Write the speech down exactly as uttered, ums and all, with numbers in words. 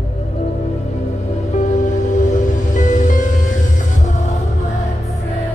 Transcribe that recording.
(no speech)